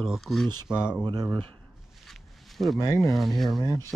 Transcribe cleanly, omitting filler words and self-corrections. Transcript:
Little glue spot or whatever. Put a magnet on here, man.